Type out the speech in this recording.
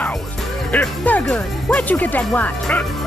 Hours. Thurgood, where'd you get that watch?